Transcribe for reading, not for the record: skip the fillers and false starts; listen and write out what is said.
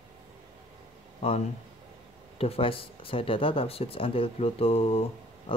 On device side data, tap switch until blue to.